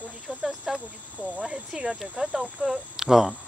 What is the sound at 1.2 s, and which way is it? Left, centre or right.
Speech, right.